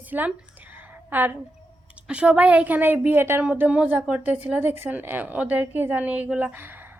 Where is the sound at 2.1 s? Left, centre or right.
Right.